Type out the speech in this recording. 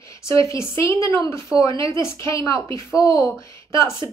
So if you've seen the number 4, I know this came out before, that's a